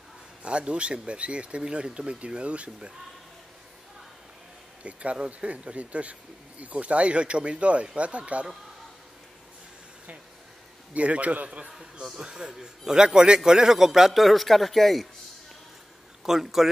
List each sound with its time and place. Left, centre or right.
0.4 s speech: right
5.1 s speech: right
10.9 s speech: right
12.0 s a man's voice: centre
14.1 s speech: centre
16.2 s a man's voice: centre